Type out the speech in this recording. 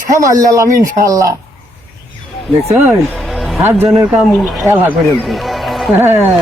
সামাল্লাম ইনশাল্লাহ। দেখছেন, 7 জনের কাম এলা করে। হ্যাঁ।